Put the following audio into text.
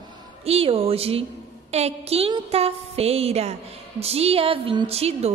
E hoje é quinta-feira, dia 22.